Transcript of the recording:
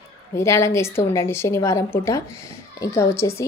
విరాళంగా ఇస్తూ ఉండండి శనివారం పూట. ఇంకా వచ్చేసి.